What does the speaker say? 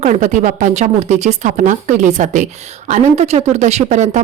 गणपती बाप्पांच्या मूर्तीची स्थापना केली जाते. अनंत चतुर्दशीपर्यंत.